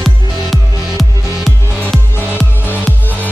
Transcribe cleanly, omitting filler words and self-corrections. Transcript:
(no speech)